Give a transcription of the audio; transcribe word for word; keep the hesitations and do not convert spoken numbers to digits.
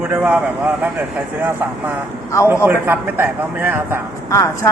พูดได้ว่าแบบว่าถ้าเกิดใครซื้อ อาร์ สาม มา เอา ลูกปืน เอาเป็น คลัตช์ไม่แตกก็ไม่ใช่ อาร์ สาม อ่าใช่